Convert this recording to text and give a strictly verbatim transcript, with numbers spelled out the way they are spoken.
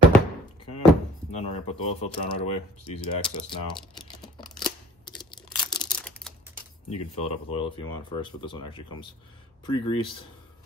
Okay, and then we're gonna put the oil filter on right away. It's easy to access now. You can fill it up with oil if you want first, but this one actually comes pre-greased.